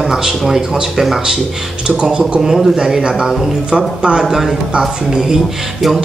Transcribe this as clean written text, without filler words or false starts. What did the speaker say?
Dans les grands supermarchés. Je te recommande d'aller là-bas. On ne va pas dans les parfumeries et on